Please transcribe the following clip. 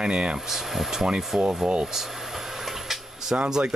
Amps at 24 volts. Sounds like